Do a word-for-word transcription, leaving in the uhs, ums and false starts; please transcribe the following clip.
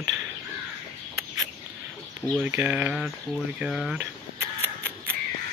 Poor cat, poor cat.